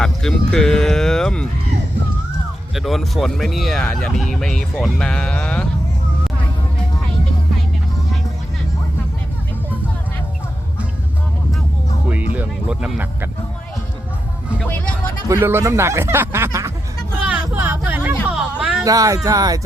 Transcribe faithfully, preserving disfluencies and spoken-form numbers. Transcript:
ครึมครึมๆจะโดนฝนไหมเนี่ย อย่ามีไม่ฝนนะ ไข่เป็นไข่แบบไข่ม้วนอ่ะทำแบบไม่ปรุงเครื่องนะ แล้วก็เป็นข้าวโอ๊ต คุยเรื่องลดน้ำหนักกัน คุยเรื่องลดน้ำ คุยเรื่องลดน้ำหนัก เผื่อเผื่อเผื่อจะผอมบ้าง ได้ใช่